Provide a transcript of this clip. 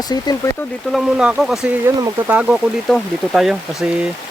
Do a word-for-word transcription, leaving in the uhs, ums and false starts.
Sitin po ito, dito lang muna ako kasi yun, magtatago ako dito. Dito tayo kasi.